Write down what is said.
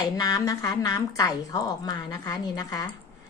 น้ำนะคะ น้ำไก่เขาออกมานะคะนี่นะคะ